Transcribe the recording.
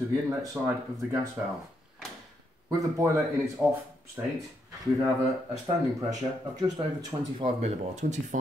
To the inlet side of the gas valve. With the boiler in its off state, we have a standing pressure of just over 25 millibar, 25.